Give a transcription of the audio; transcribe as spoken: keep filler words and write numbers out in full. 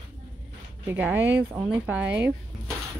You guys, only five.